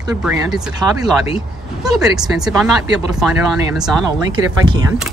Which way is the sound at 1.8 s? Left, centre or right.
Centre.